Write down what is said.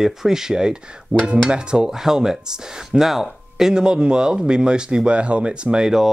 Appreciate with metal helmets. Now, in the modern world, we mostly wear helmets made of